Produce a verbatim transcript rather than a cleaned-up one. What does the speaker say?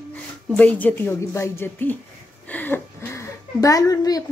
बेइज्जती होगी, बेइज्जती। बैलून भी।